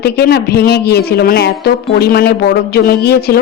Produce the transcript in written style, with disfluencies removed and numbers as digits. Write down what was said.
থেকে না ভেঙে গিয়েছিল, মানে এত পরিমাণে বরফ জমে গিয়েছিল।